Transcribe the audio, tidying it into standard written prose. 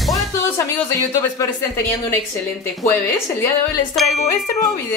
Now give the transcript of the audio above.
Hola a todos amigos de YouTube, espero estén teniendo un excelente jueves. El día de hoy les traigo este nuevo video.